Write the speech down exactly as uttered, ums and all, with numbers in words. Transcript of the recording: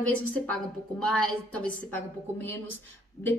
Talvez você pague um pouco mais, talvez você pague um pouco menos.